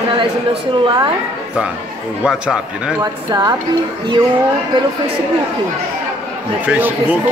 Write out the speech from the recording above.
Através do meu celular. Tá, o WhatsApp, né? O WhatsApp e pelo Facebook. No Facebook.